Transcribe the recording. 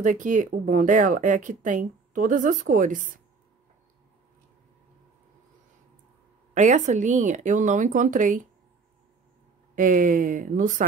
Daqui, o bom dela é que tem todas as cores. Essa linha eu não encontrei no site.